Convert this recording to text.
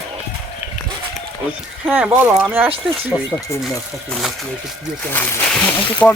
হ্যাঁ বলো, আমি আসতেছি। আস্তাগফিরুল্লাহ, আস্তাগফিরুল্লাহ, আস্তাগফিরুল্লাহ, কি হচ্ছে আমাদের? একটু।